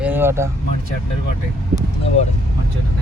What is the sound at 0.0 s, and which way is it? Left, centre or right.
Vehicle, centre.